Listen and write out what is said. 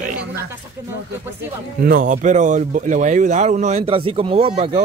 En una casa que no, que pues sí, vamos. No, pero le voy a ayudar. Uno entra así como vos, para que.